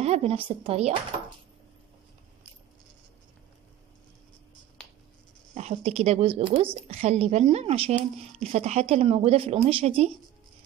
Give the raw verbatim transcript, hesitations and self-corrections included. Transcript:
بنفس الطريقة. أحط كده جزء جزء، خلي بالنا عشان الفتحات اللي موجودة في القماشة دي.